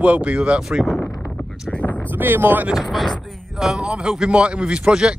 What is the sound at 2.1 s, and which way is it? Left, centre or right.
Speech, right.